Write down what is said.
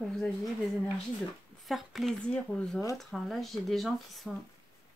Vous aviez eu des énergies de faire plaisir aux autres. Alors là, j'ai des gens qui sont